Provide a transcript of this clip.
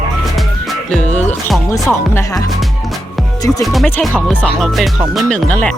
หรือของมือสองนะคะ จริงๆก็ไม่ใช่ของมือสองเราเป็นของมือหนึ่งนั่นแหละ